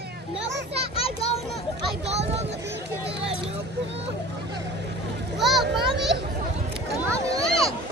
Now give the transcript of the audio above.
Notice that I go on the beach and in a new pool. Look, mommy. Mommy, look.